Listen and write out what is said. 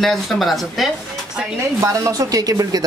नया सिस्टम बना सकते हैं। i9 12900K के बिल्ड की।